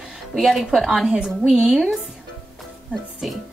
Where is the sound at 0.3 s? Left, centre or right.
Centre.